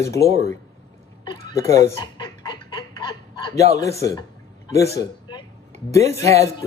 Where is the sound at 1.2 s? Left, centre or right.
Centre.